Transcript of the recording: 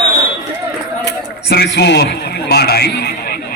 Service for Madayi.